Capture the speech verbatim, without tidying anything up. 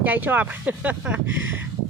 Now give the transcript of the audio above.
ใจชอบ